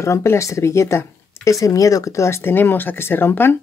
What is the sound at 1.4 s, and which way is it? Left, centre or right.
Speech, left.